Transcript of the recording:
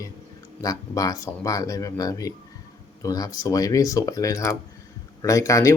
หนักบาท2 บาทอะไรแบบนั้นพี่ ดูนะครับสวยพี่สวยเลยนะครับ รายการนี้